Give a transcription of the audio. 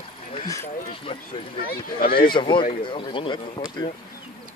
Da stehst davor, auf welchen Plätzen vorsteht.